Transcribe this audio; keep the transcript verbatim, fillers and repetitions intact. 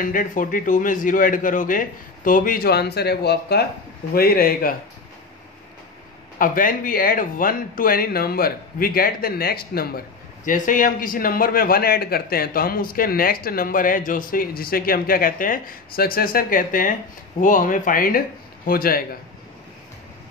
Hundred forty two में zero add करोगे तो भी जो आंसर है वो आपका वही रहेगा। अब when we add one to any number we get the next number. जैसे ही हम किसी नंबर में वन ऐड करते हैं तो हम उसके नेक्स्ट नंबर है जो से जिसे कि हम क्या कहते हैं, सक्सेसर कहते हैं, वो हमें फाइंड हो जाएगा।